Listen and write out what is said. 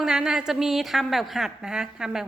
นั้นนะคะจะมีทำแบบหัดนะคะทำแบบ